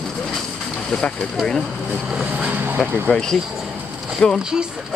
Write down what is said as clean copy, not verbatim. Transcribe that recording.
The back of Karina. Back of Gracie. Go on. She's.